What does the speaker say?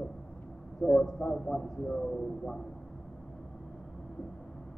So it's 5101.